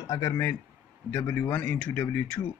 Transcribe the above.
अगर मैं W1 into W2।